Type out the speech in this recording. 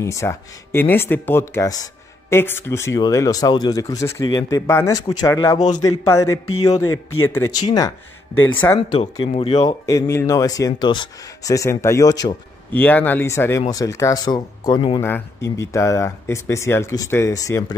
Misa. En este podcast exclusivo de los audios de Cruz Escribiente van a escuchar la voz del Padre Pío de Pietrelcina, del santo que murió en 1968, y analizaremos el caso con una invitada especial que ustedes siempre